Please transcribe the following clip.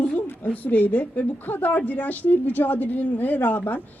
Uzun süreyle ve bu kadar dirençli bir mücadeleye rağmen.